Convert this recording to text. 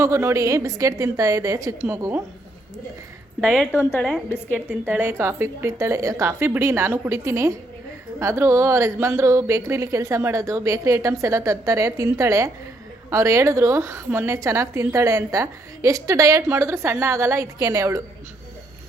ಮಗು ನೋಡಿ ಬಿಸ್ಕೆಟ್ ತಿಂತಾ ಇದೆ. ಚಿಕ್ಕ ಮಗು ಡಯಟು ಅಂತಾಳೆ, ಬಿಸ್ಕೆಟ್ ತಿಂತಾಳೆ, ಕಾಫಿ ಕುಡಿತಾಳೆ. ಕಾಫಿ ಬಿಡಿ, ನಾನು ಕುಡಿತೀನಿ. ಆದರೂ ಅವ್ರ ಯಜಮಾನ್ರು ಬೇಕ್ರೀಲಿ ಕೆಲಸ ಮಾಡೋದು, ಬೇಕ್ರಿ ಐಟಮ್ಸ್ ಎಲ್ಲ ತರ್ತಾರೆ, ತಿಂತಾಳೆ. ಅವ್ರು ಹೇಳಿದ್ರು ಮೊನ್ನೆ ಚೆನ್ನಾಗಿ ತಿಂತಾಳೆ ಅಂತ. ಎಷ್ಟು ಡಯಟ್ ಮಾಡಿದ್ರು ಸಣ್ಣ ಆಗಲ್ಲ, ಇದಕ್ಕೇನೆ ಅವಳು.